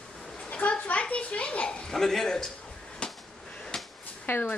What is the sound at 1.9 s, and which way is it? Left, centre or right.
Speech, centre.